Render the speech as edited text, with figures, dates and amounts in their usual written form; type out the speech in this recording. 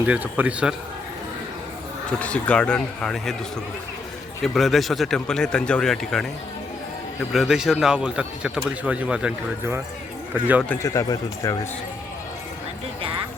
मंदिराचा परिसर, छोटीशी गार्डन आणि हे दुसरं हे बृहदेश्वरचं टेम्पल आहे तंजावर या ठिकाणी. हे बृहदेश्वर नाव बोलतात की छत्रपती शिवाजी महाराजांनी ठेवलं जेव्हा तंजावर त्यांच्या ताब्यात होते त्यावेळेस.